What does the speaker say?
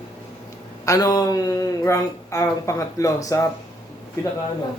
Anong rank ang pangatlo sa pinaka ano?